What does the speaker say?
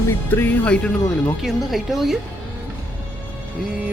ഇത്രയും ഹൈറ്റ് ഉണ്ടെന്ന് തോന്നില്ല. നോക്കി, എന്ത് ഹൈറ്റാ നോക്കി.